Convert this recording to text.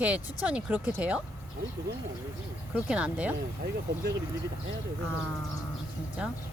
추천이 그렇게 돼요? 아니, 그건 아니고. 그렇게는 안 돼요? 네, 자기가 검색을 일일이 다 해야 돼요. 아, 진짜?